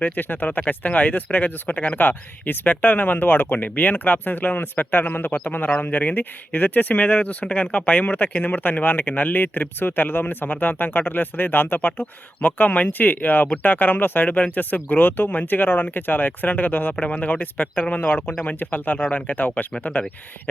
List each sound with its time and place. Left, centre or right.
0.0 s speech: left
2.0 s speech: left